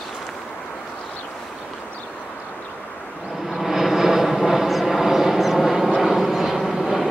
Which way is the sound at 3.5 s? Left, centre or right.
Centre.